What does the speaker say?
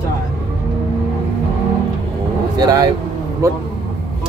ใช่ โอ้เสียดายรถ